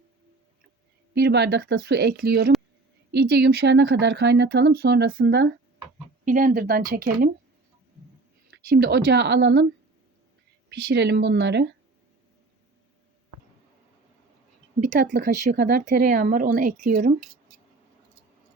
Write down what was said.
Bir bardak da su ekliyorum. İyice yumuşayana kadar kaynatalım. Sonrasında blenderdan çekelim. Şimdi ocağa alalım. Pişirelim bunları. Bir tatlı kaşığı kadar tereyağım var. Onu ekliyorum.